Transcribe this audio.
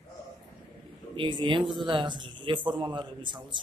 Негизи МВДда азыр реформалар, мисалычы.